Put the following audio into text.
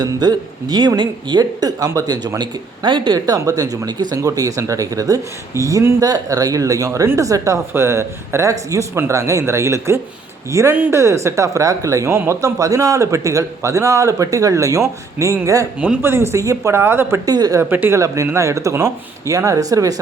இருந்து ஈவினிங் 8:55 மணிக்கு, நைட்டு 8:55 மணிக்கு செங்கோட்டையை சென்றடைகிறது. இந்த ரயில்லையும் ரெண்டு set of racks use பண்ணுறாங்க. இந்த ரயிலுக்கு இரண்டு செட் ஆஃப் ரேக்லையும் மொத்தம் 14 பெட்டிகள். 14 பெட்டிகள்லையும் நீங்கள் முன்பதிவு செய்யப்படாத பெட்டிகள் அப்படின்னு தான் எடுத்துக்கணும். ஏன்னா ரிசர்வேஷன்.